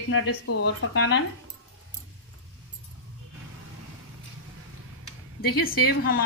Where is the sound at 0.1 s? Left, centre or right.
Left.